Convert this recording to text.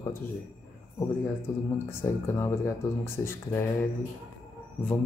4G. Obrigado a todo mundo que segue o canal, obrigado a todo mundo que se inscreve. Vamos.